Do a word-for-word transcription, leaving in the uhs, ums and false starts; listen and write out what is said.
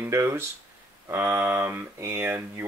Windows, um, and you